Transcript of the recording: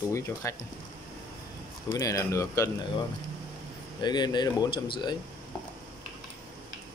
Túi cho khách này. Túi này là nửa cân này các bác này. Đấy, cái đấy là 450.